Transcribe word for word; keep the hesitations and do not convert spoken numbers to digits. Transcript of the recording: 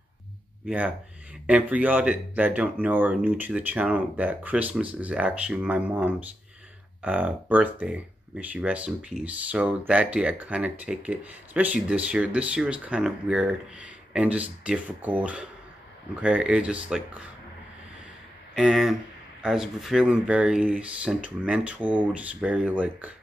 Yeah. And for y'all that, that don't know or are new to the channel, that Christmas is actually my mom's uh, birthday. May she rest in peace. So that day I kind of take it, especially this year. This year was kind of weird and just difficult. Okay, it just like, and I was feeling very sentimental, just very like.